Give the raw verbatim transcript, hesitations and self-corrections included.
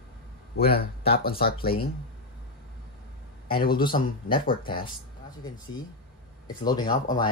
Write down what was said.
We're gonna tap on start playing, and it will do some network test. As you can see, it's loading up on my